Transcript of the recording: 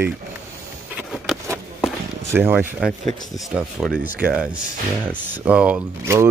See how I fix the stuff for these guys. Yes. Oh, those.